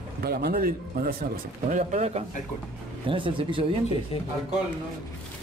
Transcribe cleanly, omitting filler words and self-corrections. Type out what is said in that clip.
Para, mandale una cosa. Poné la placa. Alcohol. ¿Tenés el cepillo de dientes? Sí, sí. Alcohol, ¿no?